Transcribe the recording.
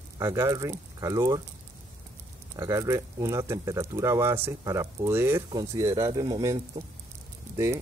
Agarre calor, agarre una temperatura base para poder considerar el momento de